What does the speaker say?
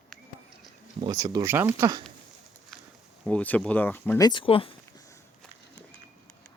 Вулиця Довженка, вулиця Богдана Хмельницького.